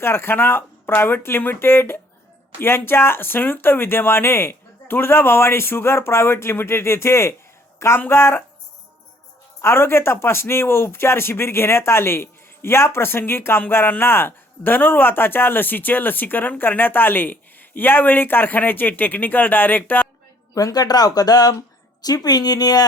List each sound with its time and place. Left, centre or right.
0.0 s a man's voice: left
9.6 s a man's voice: left
20.6 s speech: left